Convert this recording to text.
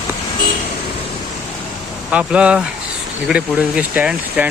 आपला इकडे पुढे स्टँड.